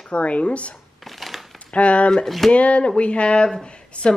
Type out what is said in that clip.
Creams. Then we have some